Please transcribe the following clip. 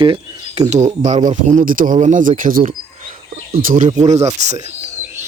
কিন্তু বারবার ফোনও দিতে হবে না যে খেজুর ঝরে পড়ে যাচ্ছে।